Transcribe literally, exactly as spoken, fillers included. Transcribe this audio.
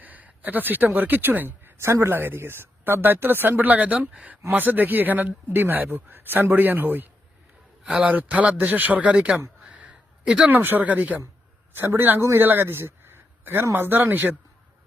একটা সিস্টেম করে কিচ্ছু নাই, সাইনবোর্ড লাগাই দিয়ে গেছে। তার দায়িত্ব হলো সাইনবোর্ড লাগাই দেন, মাছে দেখি এখানে ডিম হাইব, সাইনবোর্ড ইয়ান হই। আলার থালার দেশের সরকারি কাম, এটার নাম সরকারি কাম। সাইনবোর্ড আঙ্গু মিরে লাগাই দিছে, এখানে মাছ ধরা নিষেধ।